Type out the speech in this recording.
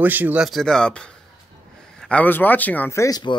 Wish you left it up. I was watching on Facebook.